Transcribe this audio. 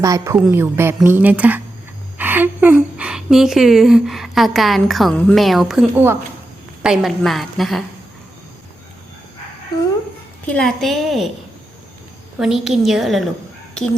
บายพุงอยู่แบบนี้นะจ๊ะ นี่คืออาการของแมวเพิ่งอ้วกไปหมาดๆนะคะ พี่ลาเต้ วันนี้กินเยอะเหรอลูก กิน